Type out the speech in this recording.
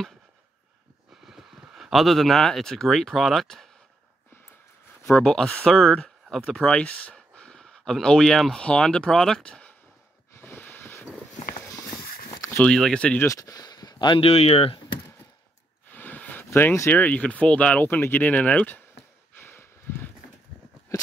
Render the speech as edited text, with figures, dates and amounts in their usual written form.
Other than that, it's a great product for about a third of the price of an OEM Honda product. So like I said, you just undo your things here. You can fold that open to get in and out. It's